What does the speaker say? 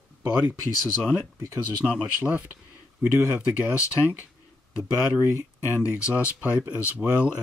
body pieces on it because there's not much left. We do have the gas tank, the battery, and the exhaust pipe, as well